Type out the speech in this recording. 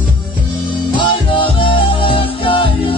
Ay, no.